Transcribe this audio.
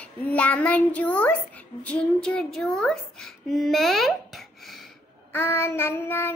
Lemon juice, ginger juice, mint, ನನ್ನ.